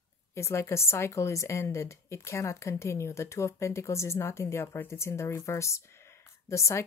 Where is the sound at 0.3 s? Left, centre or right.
Left.